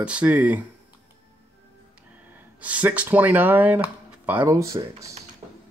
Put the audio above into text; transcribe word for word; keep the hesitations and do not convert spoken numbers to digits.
Let's see. six twenty-nine, five oh six.